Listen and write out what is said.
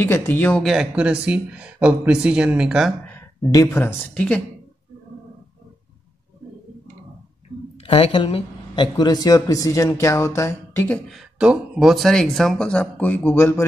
ठीक है, तो ये हो गया एक्यूरेसी और प्रिसीजन में का डिफरेंस। ठीक है, आया ख्याल में एक्यूरेसी और प्रिसीजन क्या होता है। ठीक है, तो बहुत सारे एग्जांपल्स आपको गूगल पर।